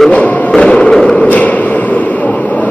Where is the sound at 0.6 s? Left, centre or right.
Left.